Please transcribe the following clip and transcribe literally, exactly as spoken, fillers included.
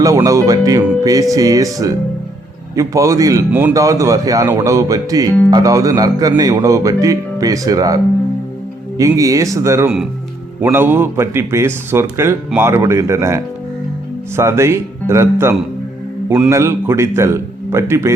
உணவு பற்றியும் பேசிய இயேசு இப்பகுதியில் மூன்றாவது வகையான உணவு பற்றி, அதாவது நற்கருணை உணவு பற்றி பேசுகிறார். இங்கு இயேசு தரும் உணவு பற்றி பேசும் சொற்கள் மாறுபடுகின்றன. சதை, இரத்தம், உண்ணல், குடித்தல் பற்றி.